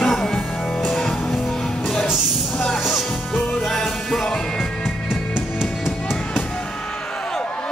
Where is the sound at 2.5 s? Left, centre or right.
Centre.